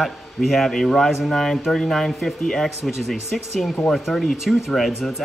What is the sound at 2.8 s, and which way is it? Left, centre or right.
Speech, centre.